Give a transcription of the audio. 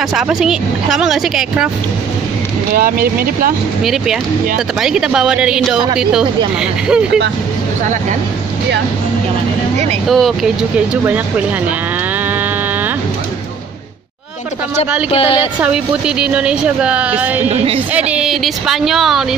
Rasa apa sih, Ngi? Sama nggak sih kayak Kraft? Ya mirip-mirip lah. Mirip ya? Iya. Tetap aja kita bawa dari Indo waktu itu. Apa? Salad kan? Iya. Yang mana? Ini. Tuh keju-keju banyak pilihannya. Pertama kali kita lihat sawi putih di Indonesia, guys. Di Spanyol, di